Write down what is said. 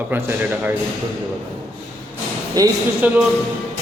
আপনারা চাইলে এটা হাইড্রোলিক করে নিতে পারবেন। এই স্পেসটা হলো।